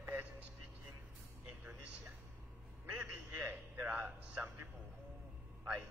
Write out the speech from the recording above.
Person speaking Indonesian. Maybe here there are some people who are.